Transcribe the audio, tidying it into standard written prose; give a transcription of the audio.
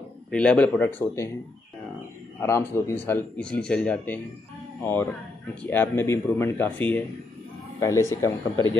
Reliable products होते हैं, आराम से 2-3 साल ईज़िली चल जाते हैं और उनकी ऐप में भी इम्प्रूवमेंट काफ़ी है पहले से कंपैरिजन।